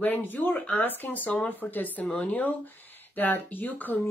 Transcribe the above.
When you're asking someone for testimonial, that you